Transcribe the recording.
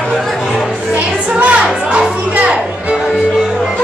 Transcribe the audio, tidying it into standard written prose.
David Lights, off you go.